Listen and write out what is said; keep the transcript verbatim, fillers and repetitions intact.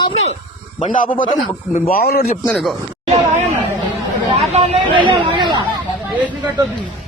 బండి ఆపకపోతే బావలు కూడా చెప్తున్నాను నీకు.